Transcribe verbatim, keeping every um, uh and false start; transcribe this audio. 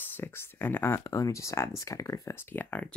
Sixth, and uh, let me just add this category first. Yeah, I